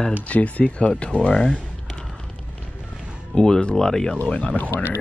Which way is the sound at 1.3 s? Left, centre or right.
Centre.